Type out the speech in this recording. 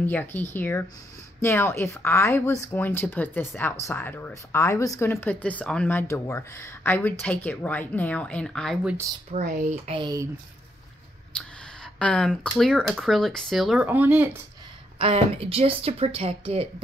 Yuccie here. Now, if I was going to put this outside, or if I was going to put this on my door, I would take it right now and I would spray a clear acrylic sealer on it just to protect it.